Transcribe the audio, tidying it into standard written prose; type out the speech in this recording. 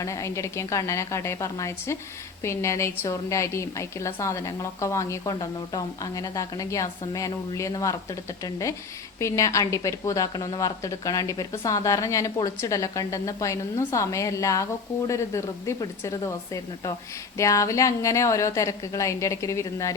അതിന്റെ ഇടയ്ക്ക് ഞാൻ കണ്ണനെ കടയിൽ പറഞ്ഞയച്ച് പിന്നെ നെയ്ച്ചോറിന്റെ അരിയും അതിക്കുള്ള സാധനങ്ങളൊക്കെ വാങ്ങി കൊണ്ടുവന്നു കേട്ടോ. അങ്ങനെ ഇതാക്കണ ഗ്യാസമ്മ ഞാൻ ഉള്ളി ഒന്ന് വറുത്തെടുത്തിട്ടുണ്ട്. പിന്നെ അണ്ടിപ്പരിപ്പ് ഇതാക്കണമെന്ന് വറുത്തെടുക്കണം. അണ്ടിപ്പരിപ്പ് സാധാരണ ഞാൻ പൊളിച്ചിടലൊക്കെ ഉണ്ടെന്ന് അതിനൊന്നും സമയമല്ല. ആകെ കൂടെ ഒരു ധൃതി പിടിച്ചൊരു ദിവസമായിരുന്നു കേട്ടോ. രാവിലെ അങ്ങനെ ഓരോ തിരക്കുകൾ, അതിന്റെ ഇടയ്ക്കൊരു വിരുന്നുകാർ.